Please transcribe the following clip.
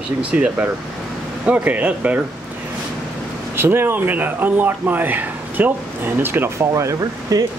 So you can see that better. Okay, that's better. So now I'm going to unlock my tilt, and it's going to fall right over.